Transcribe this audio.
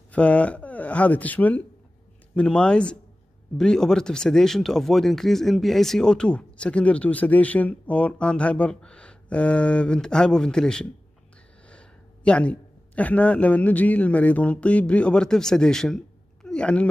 فهذه تشمل minimize pre-operative sedation to avoid increase in PaCO2 secondary to sedation or and hypoventilation. يعني إحنا لما نجي للمريض ونعطيه pre-operative sedation، يعني.